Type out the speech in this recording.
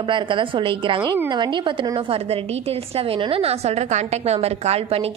இருக்கதா சொல்லிக்கிறாங்க. இந்த வண்டியை பற்றின ஃபர்தர் டீட்டெயில்ஸ்லாம் வேணும்னா நான் சொல்கிற கான்டாக்ட் நம்பருக்கு கால் பண்ணி.